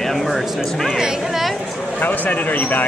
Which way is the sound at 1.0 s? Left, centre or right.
Centre.